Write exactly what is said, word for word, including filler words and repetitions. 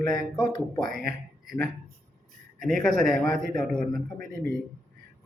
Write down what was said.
แรงก็ถูกปล่อยไงเห็นไหม อันนี้ก็แสดงว่าที่เราโดนมันก็ไม่ได้มี